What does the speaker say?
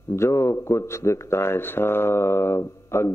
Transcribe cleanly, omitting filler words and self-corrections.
जो कुछ दिखता है सब।